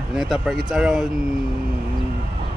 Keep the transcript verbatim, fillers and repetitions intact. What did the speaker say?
Luneta Park, it's around.